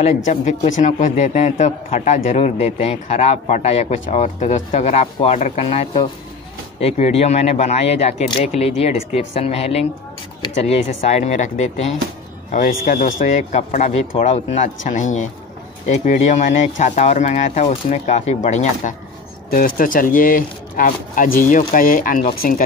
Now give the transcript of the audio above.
वाले जब भी कुछ ना कुछ देते हैं तो फटा ज़रूर देते हैं, ख़राब फटा या कुछ और। तो दोस्तों अगर आपको ऑर्डर करना है तो एक वीडियो मैंने बनाई है, जाके देख लीजिए, डिस्क्रिप्शन में है लिंक। तो चलिए इसे साइड में रख देते हैं। और इसका दोस्तों ये कपड़ा भी थोड़ा उतना अच्छा नहीं है। एक वीडियो मैंने एक छाता और मंगाया था, उसमें काफ़ी बढ़िया था। तो दोस्तों चलिए आप अजियो का ये अनबॉक्सिंग कर।